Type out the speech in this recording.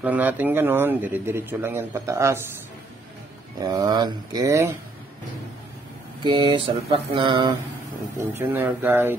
Lang natin ganon, dire-diretso lang yan pataas. Yan, okay. Okay, salpak na. Yung tensioner guide.